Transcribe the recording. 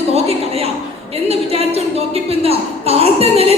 നോക്കിക്കളയാം എന്ന് വിചാരിച്ചോണ്ട് നോക്കിയപ്പോ എന്താ, താഴത്തെ നിലയിൽ.